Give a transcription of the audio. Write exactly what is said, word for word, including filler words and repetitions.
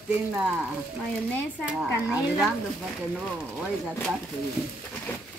Mayonesa, canela. Hablando para que no oiga tanto.